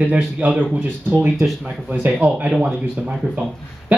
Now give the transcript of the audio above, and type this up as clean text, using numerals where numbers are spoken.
Then there's the other who just totally ditch the microphone and say, oh, I don't want to use the microphone.